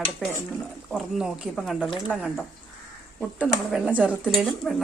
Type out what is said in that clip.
അടുപ്പ് തുറന്ന് നോക്കിയപ്പം കണ്ടോ, വെള്ളം കണ്ടോ, ഒട്ടും നമ്മൾ വെള്ളം ചേർത്തില്ലേലും വെള്ളം.